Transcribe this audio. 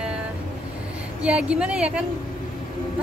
Ya gimana ya kan.